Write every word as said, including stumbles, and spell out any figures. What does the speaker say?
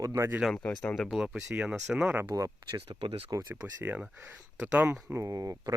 Одна ділянка, ось там, де була посіяна синара, була чисто по дисковці посіяна, то там, ну,